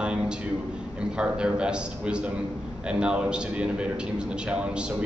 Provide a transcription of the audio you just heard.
To impart their best wisdom and knowledge to the innovator teams in the challenge. So we